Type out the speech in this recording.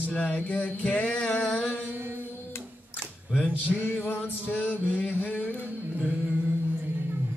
Like a cat when she wants to be heard.